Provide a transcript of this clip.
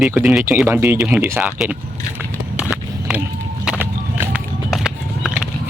Hindi ko dinelete yung ibang video, hindi sa akin. Yun.